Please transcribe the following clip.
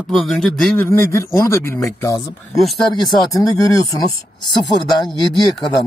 Anlatmadan önce devir nedir onu da bilmek lazım. Gösterge saatinde görüyorsunuz 0'dan 7'ye kadar.